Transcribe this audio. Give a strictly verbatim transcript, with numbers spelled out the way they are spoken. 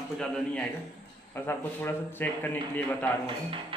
आपको ज़्यादा नहीं आएगा, बस आपको थोड़ा सा चेक करने के लिए बता रहा हूँ अभी।